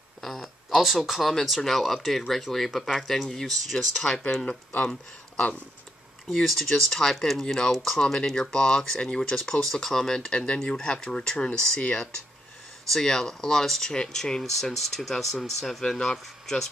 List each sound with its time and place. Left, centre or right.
0.2 s a sound: centre
0.7 s speech: centre
6.2 s speech: centre
9.6 s speech: centre
12.8 s speech: centre